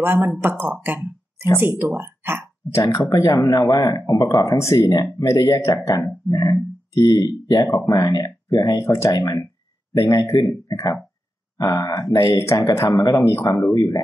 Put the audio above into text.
ว่ามันประกอบกันทั้ง4ตัวค่ะ อาจารย์เขาก็ย้ำนะว่าองค์ประกอบทั้ง4เนี่ยไม่ได้แยกจากกันนะฮะที่แยกออกมาเนี่ยเพื่อให้เข้าใจมัน ได้ง่ายขึ้นนะครับ ในการกระทำมันก็ต้องมีความรู้อยู่แล้ว